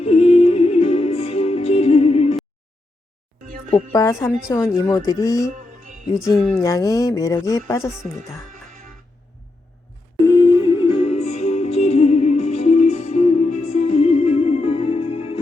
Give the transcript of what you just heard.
오빠, 삼촌, 이모들이 유진 양의 매력에 빠졌습니다. 인생길은 빈술잔.